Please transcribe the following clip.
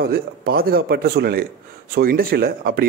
அதாவது பாதுகாப்பற்ற சூழ்நிலை. ஸோ இண்டஸ்ட்ரியில் அப்படி